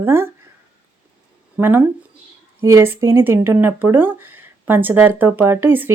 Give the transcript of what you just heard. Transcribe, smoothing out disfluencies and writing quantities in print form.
మనం ఈ రెసిపీని తింటున్నప్పుడు పంచదారతో పాటు ఈ